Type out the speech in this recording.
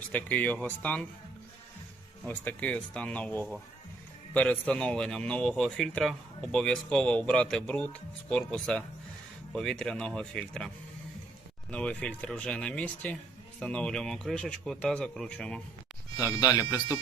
Ось такий його стан. Ось такий стан нового. Перед встановленням нового фільтра обов'язково убрати бруд з корпуса повітряного фільтра. Новий фільтр вже на місці. Встановлюємо кришечку та закручуємо. Так, далі приступаємо.